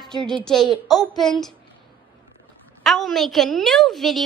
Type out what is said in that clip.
After the day it opened, I will make a new video.